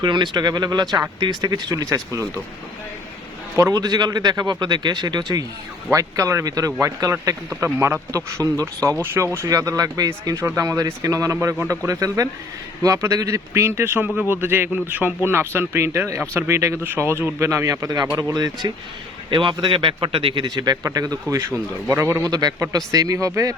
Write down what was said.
পরিমাণ stock available আছে 38 থেকে 46 সাইজ পর্যন্ত। পরবর্তী যে কালারটি দেখাবো আপনাদেরকে সেটি হচ্ছে হোয়াইট কালারের ভিতরে। হোয়াইট কালারটা কিন্তু আপনার মারাত্মক সুন্দর। সো অবশ্যই অবশ্যই যাদের লাগবে এই স্ক্রিনশট আমাদের স্ক্রিন নম্বরে কন্ট্যাক্ট করে ফেলবেন। এবং আপনাদেরকে যদি প্রিন্টের সম্পর্কে বলতে চাই, এখন কিন্তু সম্পূর্ণ আফসান প্রিন্টের। আফসান প্রিন্টটা কিন্তু সহজে উঠবে না, আমি আপনাদেরকে আবারও বলে দিচ্ছি। এবং আপনাদেরকে ব্যাকপার্টটা দেখিয়ে দিচ্ছি, ব্যাকপার্টটা কিন্তু খুবই সুন্দর। বরাবরের মতো ব্যাকপার্টটা সেমই হবে।